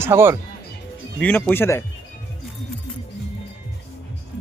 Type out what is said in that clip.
সাগর বিভিন্ন পয়সা দেয়।